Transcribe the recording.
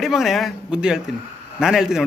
ಮಗನೇ, ಬುದ್ಧಿ ಹೇಳ್ತೀನಿ, ನಾನು ಹೇಳ್ತೀನಿ.